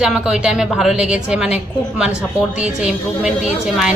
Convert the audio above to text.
আমাকে ওই টাইমে ভালো লেগেছে, মানে খুব মানে সাপোর্ট দিয়েছে, ইমপ্রুভমেন্ট দিয়েছে।